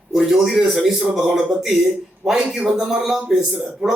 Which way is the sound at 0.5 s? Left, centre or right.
Centre.